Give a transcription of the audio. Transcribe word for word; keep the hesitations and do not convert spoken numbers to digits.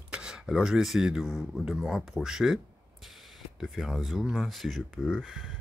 Alors je vais essayer de, vous, de me rapprocher, de faire un zoom si je peux.